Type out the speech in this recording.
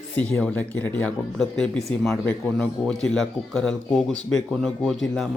ಸಿಹಿ ಅವಲಕ್ಕಿ ರೆಡಿ ಆಗೋಗ್ಬಿಡುತ್ತೆ. ಬಿಸಿ ಮಾಡಬೇಕು ಅನ್ನೋ ಗೋಜಿಲ್ಲ, ಕುಕ್ಕರಲ್ಲಿ ಕೂಗಿಸ್ಬೇಕು ಅನ್ನೋ ಗೋಜಿಲ್ಲ.